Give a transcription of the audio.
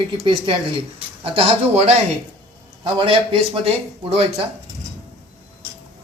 की पेस्ट तयार झाली. आता हा जो वडा आहे, हा वडा या पेस्टमध्ये बुडवायचा.